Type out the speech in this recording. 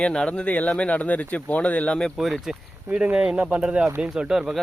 நடந்தது எல்லாமே நடந்துருச்சு, போனது எல்லாமே போயிருச்சு, விடுங்க என்ன பண்றது அப்படின்னு சொல்லிட்டு ஒரு பக்கம்.